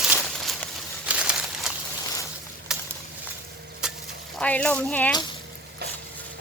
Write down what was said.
อ้อยลมแฮง